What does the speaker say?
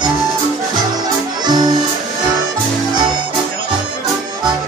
(no speech)